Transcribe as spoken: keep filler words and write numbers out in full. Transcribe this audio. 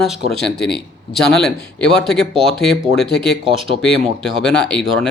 করেছেন তিনি। জানালেন, এবার থেকে পথে পড়ে থেকে কষ্ট পেয়ে মরতে হবে না এই ধরনের।